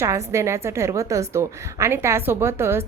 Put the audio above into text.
Chance देण्याचं ठरवत असतो आणि त्यासोबतच.